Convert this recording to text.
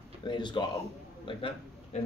And they just go, oh, like that. And